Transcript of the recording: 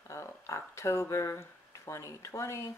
October 2020.